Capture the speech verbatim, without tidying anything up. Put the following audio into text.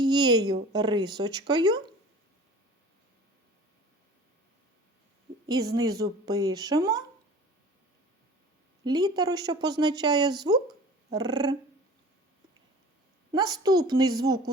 Однією рисочкою і знизу пишемо літеру, що позначає звук Р. Наступний звук.